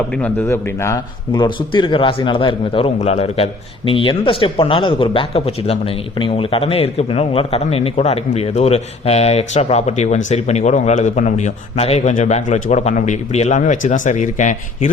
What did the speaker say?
அப்படின்னு வந்தது அப்படின்னா உங்களோட சுற்றி இருக்கிற ராசினால தான் இருக்குமே தவிர உங்களால் இருக்காது. நீங்கள் எந்த ஸ்டெப் பண்ணாலும் அதுக்கு ஒரு பேக்கப் வச்சுட்டு தான் பண்ணுவீங்க. இப்போ நீங்கள் உங்களுக்கு கடனே இருக்குது அப்படின்னா உங்களால் கடன் என்னைக்கு கூட அடைக்க முடியும். ஏதோ ஒரு எக்ஸ்ட்ரா ப்ராப்பர்ட்டியை கொஞ்சம் சரி பண்ணி கூட உங்களால் இது பண்ண முடியும். நகையை கொஞ்சம் பேங்க்கில் வச்சு கூட பண்ண முடியும். இப்படி எல்லாமே வச்சு தான் சார் இருக்கேன்.